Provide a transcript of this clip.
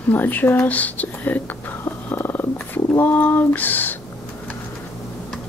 Majestic Pug Vlogs.